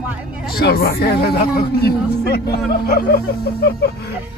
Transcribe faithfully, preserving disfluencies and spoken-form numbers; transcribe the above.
Ở ngoài nghe là giặc nó nhìn.